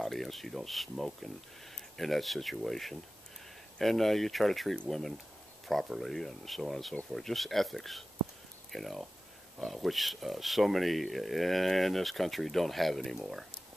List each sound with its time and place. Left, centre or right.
0.0 s speech: centre